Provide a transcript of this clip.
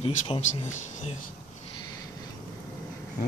Goosebumps in this place.